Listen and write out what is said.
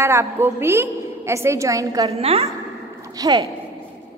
आपको भी ऐसे ज्वाइन करना है।